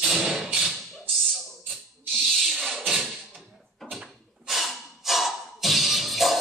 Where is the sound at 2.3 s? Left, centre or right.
Centre.